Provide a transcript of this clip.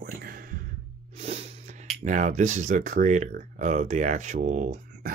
Now, this is the creator of the actual